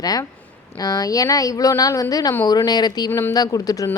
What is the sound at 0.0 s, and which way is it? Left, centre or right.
Speech, left.